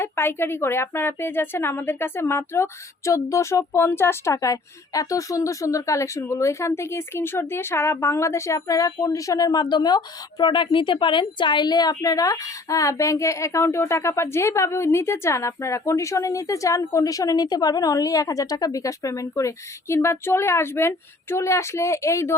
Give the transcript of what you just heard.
পাইকারি করে আপনারা পেয়ে যাচ্ছেন আমাদের কাছে মাত্র 1450 টাকায় এত সুন্দর সুন্দর কালেকশনগুলো। এখান থেকে স্ক্রিনশট দিয়ে সারা বাংলাদেশে আপনারা কন্ডিশনের মাধ্যমেও প্রোডাক্ট নিতে পারেন। চাইলে আপনারা ব্যাংকে অ্যাকাউন্টেও টাকা যেভাবে নিতে চান, আপনারা কন্ডিশনে নিতে চান, কন্ডিশনে নিতে পারবেন অনলি 1000 টাকা বিকাশ পেমেন্ট করে, কিংবা চলে আসবেন। চলে আসলে এই।